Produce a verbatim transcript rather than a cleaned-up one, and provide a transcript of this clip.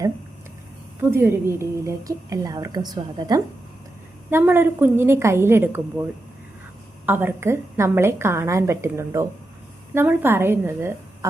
പുതിയൊരു വീഡിയോയിലേക്ക് എല്ലാവർക്കും സ്വാഗതം. നമ്മളൊരു കുഞ്ഞിനെ കയ്യിലെടുക്കുമ്പോൾ അവർക്ക് നമ്മളെ കാണാൻ പറ്റുന്നുണ്ടോ? നമ്മൾ പറയുന്നത്.